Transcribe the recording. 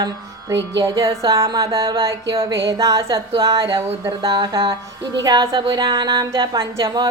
ഋഗ്യജസാമഥർവാഖ്യോ വേദാ ചത്വാര ഉദ്ധൃതാഃ. ഇതിഹാസപുരാണാം ച പഞ്ചമോ.